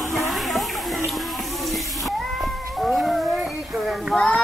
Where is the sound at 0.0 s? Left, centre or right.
Centre.